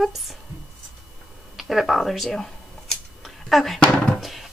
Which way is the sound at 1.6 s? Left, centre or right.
Centre.